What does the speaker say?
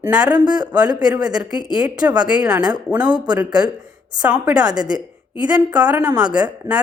நரம்பு வலுப்பெறுவதற்கு ஏற்ற வகையிலான உணவுப் பொருட்கள் சாப்பிடாதது. இதன் காரணமாக.